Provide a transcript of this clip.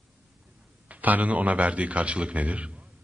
Tanrı'nın ona verdiği karşılık nedir?